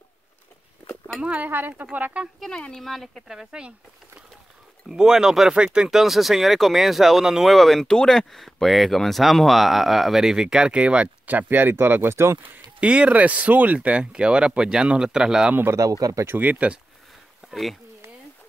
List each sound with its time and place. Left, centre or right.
1.2 s speech: centre
2.4 s speech: centre
4.8 s speech: centre; by 12.6 s right
12.8 s speech: centre
16.0 s speech: right
16.3 s speech: right
17.5 s speech: centre